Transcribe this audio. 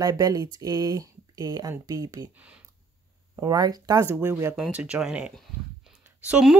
Label it A, A and B, B. All right, that's the way we are going to join it. So